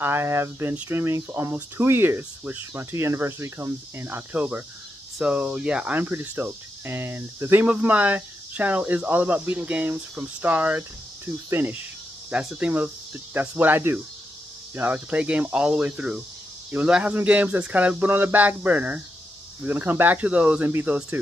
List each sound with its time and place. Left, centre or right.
0.0 s speech: right
5.9 s speech: right
7.6 s speech: centre